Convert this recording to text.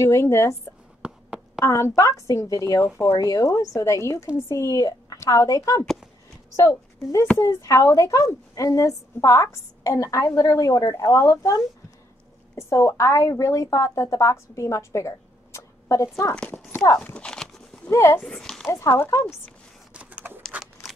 Doing this unboxing video for you so that you can see how they come. So this is how they come in this box, and I literally ordered all of them. So I really thought that the box would be much bigger, but it's not. So this is how it comes.